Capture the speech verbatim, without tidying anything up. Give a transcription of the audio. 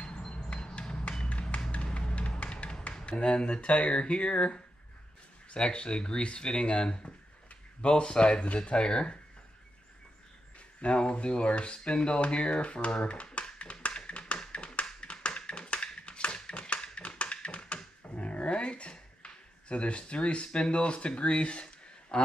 And then the tire here, it's actually a grease fitting on both sides of the tire. Now we'll do our spindle here for, all right. So there's three spindles to grease.